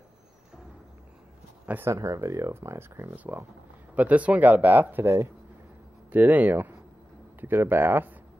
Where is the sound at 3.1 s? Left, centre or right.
Right.